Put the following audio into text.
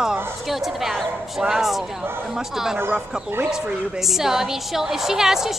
To go to the bathroom. She has to go. It must have been a rough couple weeks for you, baby. So, I mean, if she has to,